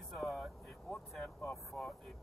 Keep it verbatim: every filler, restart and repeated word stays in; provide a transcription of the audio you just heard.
Is uh, a hotel of uh, a.